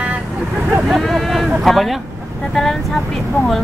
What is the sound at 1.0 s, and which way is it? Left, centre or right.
Speech, centre.